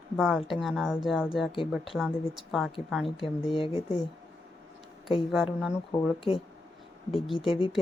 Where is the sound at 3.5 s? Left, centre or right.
Left.